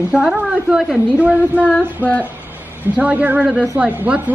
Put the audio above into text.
So I don't really feel like I need to wear this mask, but until I get rid of this, like, what's